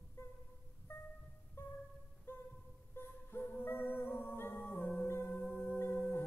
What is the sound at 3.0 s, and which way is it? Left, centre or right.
Singing, left.